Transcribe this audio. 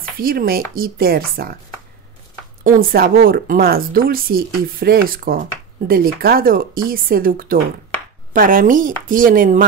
Firme y tersa. Un sabor más dulce y fresco, delicado y seductor. Para mí tienen más.